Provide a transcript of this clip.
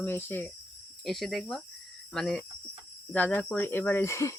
এসে এসে দেখবা, মানে যা যা করি এবারে।